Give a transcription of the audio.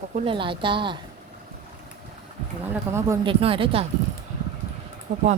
ขอบคุณหลายๆจ้า มาแล้วก็มาเบิ่งเด็กน้อยได้อจ้า พ่อ